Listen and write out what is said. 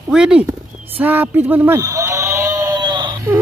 Widih, sapi teman-teman.